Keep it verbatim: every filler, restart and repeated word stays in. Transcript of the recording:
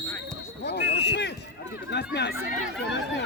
Смотри, ну швидше. Арбитр, наш мяч. Все, наш мяч.